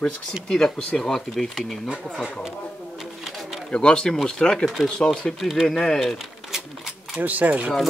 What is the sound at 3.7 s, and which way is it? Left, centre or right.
Speech, centre.